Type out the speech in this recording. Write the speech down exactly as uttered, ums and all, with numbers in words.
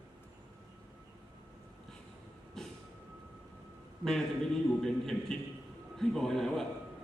แม่จะไม่ได้อยู่เป็นเข็มทิศให้บอยแล้วอะ